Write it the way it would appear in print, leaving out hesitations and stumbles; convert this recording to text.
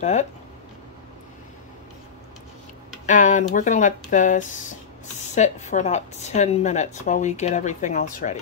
It. And we're going to let this sit for about 10 minutes while we get everything else ready.